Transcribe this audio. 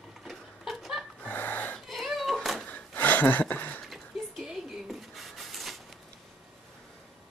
Ew. He's gagging.